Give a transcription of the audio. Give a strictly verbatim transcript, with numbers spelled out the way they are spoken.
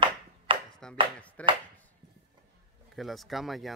Están bien estrechos, que las camas ya